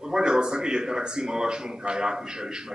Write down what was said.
A magyarországi egyetemek színvonalas munkáját is elismeri.